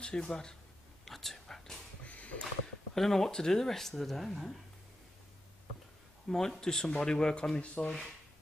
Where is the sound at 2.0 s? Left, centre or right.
Left.